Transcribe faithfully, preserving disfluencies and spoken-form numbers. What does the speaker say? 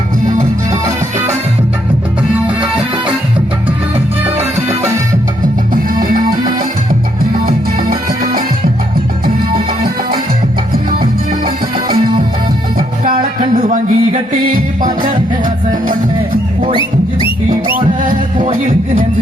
காளக்கண்ணு வாங்கி கட்டி பாக்கறக்க ஆசைப்பட்டேன். கோழி குஞ்சு குட்டி போட கோயிலுக்கு.